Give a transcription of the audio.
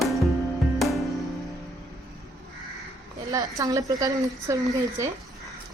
याला चांगल्या प्रकारे मिक्स करून घ्यायचं आहे.